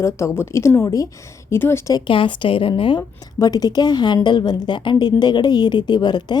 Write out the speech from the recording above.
ತೊಗೋಬೋದು. ಇದು ನೋಡಿ, ಇದು ಅಷ್ಟೇ ಕ್ಯಾಸ್ಟ್ ಐರನ್ನೇ, ಬಟ್ ಇದಕ್ಕೆ ಹ್ಯಾಂಡಲ್ ಬಂದಿದೆ. ಆ್ಯಂಡ್ ಹಿಂದೆಗಡೆ ಈ ರೀತಿ ಬರುತ್ತೆ.